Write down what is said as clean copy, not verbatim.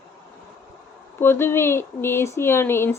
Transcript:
പൊതുവെ ലേസിയാണ്.